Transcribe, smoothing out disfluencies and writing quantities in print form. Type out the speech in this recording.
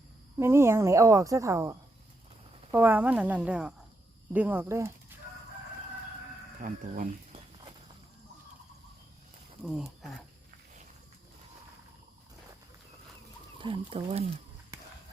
แม่นี่ยังไหนเอาออกซะเถ่า เพราะว่ามันอันนั้นแล้ว ดึงออกเลย ทานตะวัน นี่ค่ะ ทานตะวัน